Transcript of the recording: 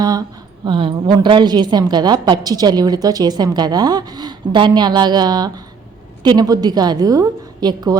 ఉండ్రాళ్ళు చేసాం కదా, పచ్చి చలివిడితో చేసాం కదా, దాన్ని అలాగా తినబుద్ధి కాదు ఎక్కువ.